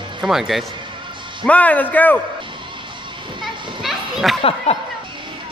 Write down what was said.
Come on, guys. Come on, let's go.